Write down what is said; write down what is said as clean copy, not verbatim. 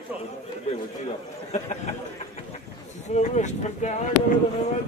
To bude čtvrťák, ale to nevadí.